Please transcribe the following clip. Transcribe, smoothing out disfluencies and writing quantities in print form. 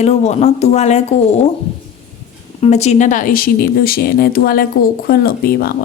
လို့ပေါ့နော်။ သူကလည်းကိုယ့်ကိုမကျေနပ်တာလေးရှိနေလို့ရှိရင်လည်း သူကလည်းကိုယ့်ကိုခွင့်လွှတ်ပေးပါပေါ့။